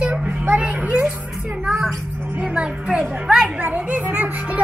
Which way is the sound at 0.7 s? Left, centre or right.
Right.